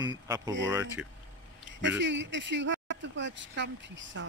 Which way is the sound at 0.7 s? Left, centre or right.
Centre.